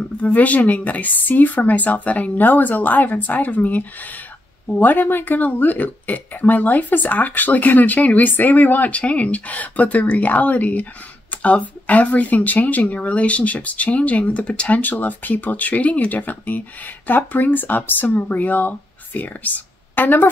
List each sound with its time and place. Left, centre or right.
0.2 s speech: left